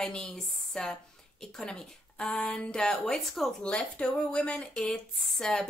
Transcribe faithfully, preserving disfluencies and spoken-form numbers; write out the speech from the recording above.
Chinese uh, economy. And uh, why it's called Leftover Women, it's uh,